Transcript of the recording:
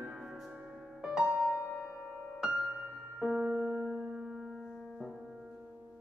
(no speech)